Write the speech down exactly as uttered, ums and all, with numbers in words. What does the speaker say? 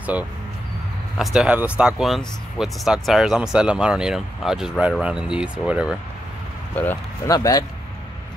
So I still have the stock ones with the stock tires. I'm gonna sell them. I don't need them. I'll just ride around in these or whatever. But uh, they're not bad.